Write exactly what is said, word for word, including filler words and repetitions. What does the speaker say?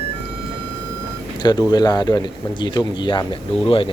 เธอดูเวลาด้วยเนี่ยมันกี่ทุ่มกี่ยามเนี่ยดูด้วยเนี่ย